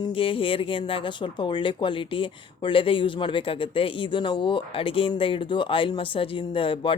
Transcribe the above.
ಹೇರ್ಗೆ ಅಂದಾಗ ಸ್ವಲ್ಪ ಒಳ್ಳೆ ಕ್ವಾಲಿಟಿ, ಒಳ್ಳೆಯದೇ ಯೂಸ್ ಮಾಡಬೇಕಾಗತ್ತೆ. ಇದು ನಾವು ಅಡುಗೆಯಿಂದ ಹಿಡಿದು ಆಯಿಲ್ ಮಸಾಜಿಂದ ಬಾಡಿ.